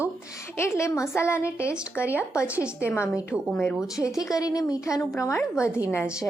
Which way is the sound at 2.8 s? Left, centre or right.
Left.